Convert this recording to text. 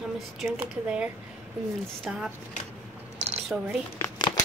I'm gonna drink it to there and then stop. So ready?